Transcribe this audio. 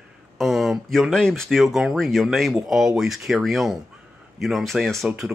Your name's still gonna ring. Your name will always carry on. You know what I'm saying? So to the